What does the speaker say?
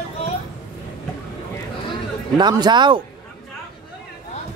5-6.